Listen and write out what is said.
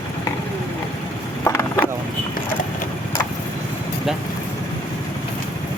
Udah.